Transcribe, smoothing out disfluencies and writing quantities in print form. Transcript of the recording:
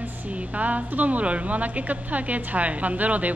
씨가 수돗물을 얼마나 깨끗하게 잘 만들어내고.